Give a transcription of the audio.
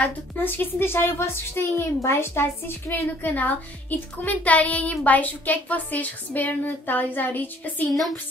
Não se esqueçam de deixar o vosso gostei aí em baixo, tá? De se inscrever no canal e de comentarem aí em baixo o que é que vocês receberam no Natal, Isauritos. Assim, não